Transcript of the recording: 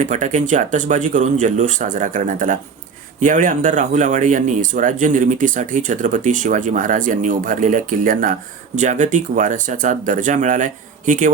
फटाक्यांची आतषबाजी करून जल्लोष साजरा करण्यात आला. यावेळी आमदार राहुल आवाडे यांनी स्वराज्य निर्मितीसाठी छत्रपती शिवाजी महाराज यांनी उभारलेल्या किल्ल्यांना जागतिक वारशाचा दर्जा मिळालाय. ही केवळ